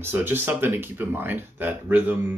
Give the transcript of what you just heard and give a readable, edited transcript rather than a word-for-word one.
So just something to keep in mind, that rhythm.